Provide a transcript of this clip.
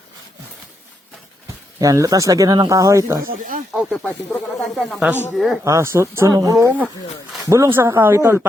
Yan, tapos lagyan na ng kahoy. Tapos sunog. Bulong sa kahoy, tol.